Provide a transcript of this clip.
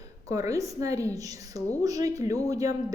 Корисна річ, служить людям.